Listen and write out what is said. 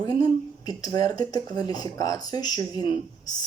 Повинен підтвердити кваліфікацію, що він.